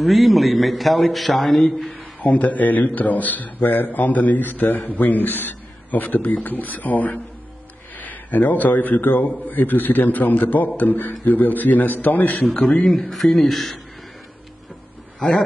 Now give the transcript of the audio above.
Extremely metallic shiny on the elytras, where underneath the wings of the beetles are. And also, if you see them from the bottom, you will see an astonishing green finish. I had